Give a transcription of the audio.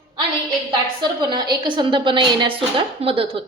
आणि एक दाटसरपणा, एकसंधपणा येण्यास सुद्धा मदत होते.